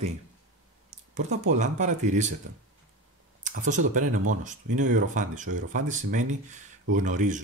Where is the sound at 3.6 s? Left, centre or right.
Right.